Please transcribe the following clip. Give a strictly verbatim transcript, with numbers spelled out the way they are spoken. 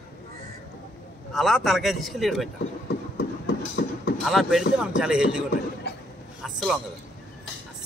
అలా తలకాయ తీసుకెళ్ళి ఇక్కడ పెట్టాలి. అలా పెడితే మనం చాలా హెల్తీగా ఉన్నట్టు. అస్సలు వంగదు.